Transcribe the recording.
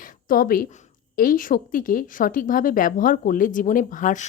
তবে এই শক্তিকে সঠিকভাবে ব্যবহার করলে জীবনে।